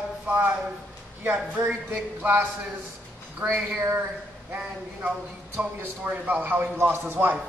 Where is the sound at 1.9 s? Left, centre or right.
Right.